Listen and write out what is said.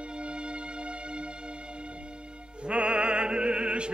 Wenn ich